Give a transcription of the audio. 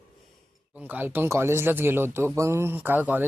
पण काल पण कॉलेजलाच गेलो होतो, पण काल कॉलेज.